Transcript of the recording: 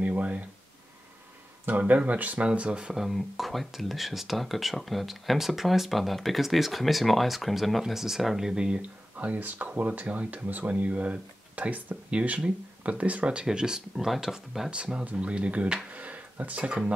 Anyway. No, it very much smells of quite delicious darker chocolate. I'm surprised by that, because these Cremissimo ice creams are not necessarily the highest quality items when you taste them, usually. But this right here, just right off the bat, smells really good. Let's take a